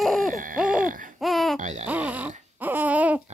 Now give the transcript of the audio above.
Ai, ai, ai.